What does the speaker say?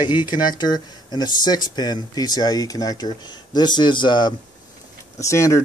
connector and a 6-pin PCIe connector. This is a standard